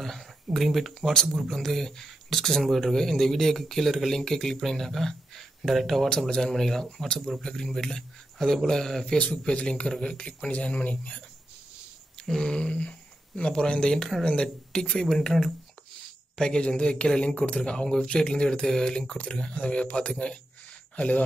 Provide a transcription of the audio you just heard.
Green byte WhatsApp குரூப்பில் வந்து discussion போய்ட்டுருக்கு. இந்த வீடியோக்கு கீழே இருக்க லிங்க்கை கிளிக் பண்ணிங்கனாக்கா டேரெக்டாக வாட்ஸ்அப்பில் ஜாயின் பண்ணிக்கலாம். வாட்ஸ்அப் குரூப்பில் க்ரீன் பைட்டில். அதே போல் Facebook page link இருக்குது, கிளிக் பண்ணி ஜாயின் பண்ணிக்கோங்க. அப்புறம் இந்த tick fibre internet package வந்து கீழே லிங்க் கொடுத்துருக்கேன். அவங்க வெப்சைட்லேருந்து எடுத்து லிங்க் கொடுத்துருக்கேன், அதை பார்த்துக்கங்க. அதில் ஏதோ.